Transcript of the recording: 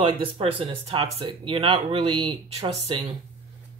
Like this person is toxic. You're not really trusting.